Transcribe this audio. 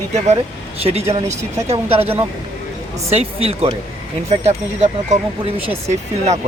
দিতে পারে সেটি যেন নিশ্চিত থাকে এবং তারা যেন সেফ ফিল করে। ইনফ্যাক্ট আপনি যদি আপনার কর্মপরিবেশে সেফ ফিল না করেন।